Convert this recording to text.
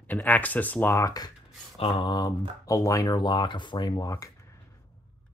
An axis lock, a liner lock, a frame lock.